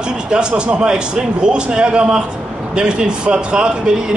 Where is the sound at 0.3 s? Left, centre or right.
Right.